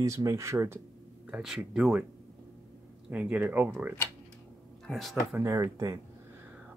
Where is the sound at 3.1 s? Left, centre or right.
Centre.